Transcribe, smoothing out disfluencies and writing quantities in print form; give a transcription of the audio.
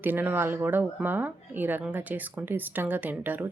తినని వాళ్ళు కూడా ఉప్మా ఈ రకంగా చేసుకుంటే ఇష్టంగా తింటారు.